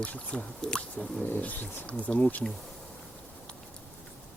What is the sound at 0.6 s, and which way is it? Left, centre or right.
Drip, centre.